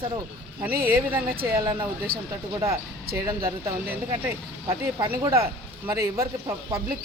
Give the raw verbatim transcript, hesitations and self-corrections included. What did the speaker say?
పని ఏ విధంగా చేయాలన్న ఉద్దేశంతో కూడా చేయడం జరుగుతూ ఉంది. ఎందుకంటే ప్రతి పని కూడా మరి ఎవరికి పబ్లిక్.